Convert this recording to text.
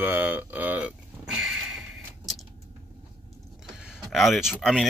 Outage. I mean,